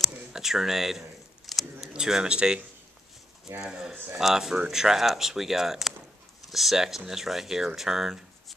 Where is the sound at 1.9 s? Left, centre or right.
Centre.